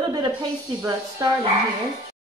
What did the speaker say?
Little bit of pasty butt starting here.